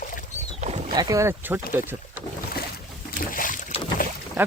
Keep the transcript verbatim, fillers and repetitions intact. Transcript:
একেবারে ছোট্ট ছোট্ট।